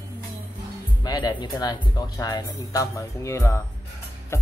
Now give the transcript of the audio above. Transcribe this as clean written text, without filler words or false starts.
Máy đẹp như thế này thì có xài nó yên tâm mà cũng như là.